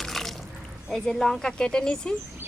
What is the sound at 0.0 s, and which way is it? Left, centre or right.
Water, centre.